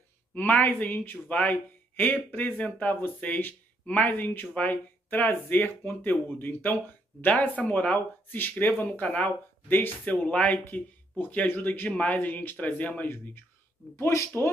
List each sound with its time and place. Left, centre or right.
0.3 s speech: left
10.1 s speech: centre
13.9 s speech: left